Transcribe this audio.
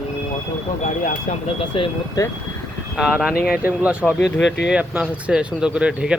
অসংখ্য গাড়ি আছে আমাদের কাছে এই মুহূর্তে। আর রানিং আইটেমগুলো সবই ধুয়ে টুয়ে আপনার হচ্ছে সুন্দর করে ঢেকে।